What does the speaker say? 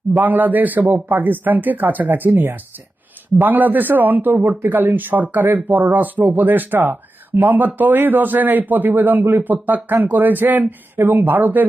বাংলাদেশ এবং পাকিস্তানকে কাছাকাছি নিয়ে আসছে। বাংলাদেশের অন্তর্বর্তীকালীন সরকারের পররাষ্ট্র উপদেষ্টা মোহাম্মদ তৌহিদ হোসেন এই প্রতিবেদনগুলি প্রত্যাখ্যান করেছেন এবং ভারতের